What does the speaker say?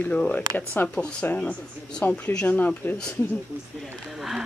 Là, 400%. Là. Ils sont plus jeunes en plus.